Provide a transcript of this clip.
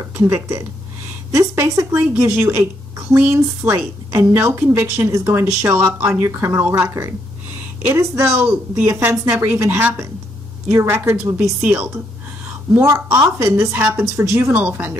Convicted. This basically gives you a clean slate and no conviction is going to show up on your criminal record. It is though the offense never even happened. Your records would be sealed. More often, this happens for juvenile offenders.